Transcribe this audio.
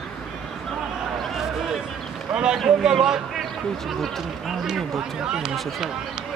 Ăla-i gol de luat! Cu ce bătrân? A, nu e bătrân, cu mi se face.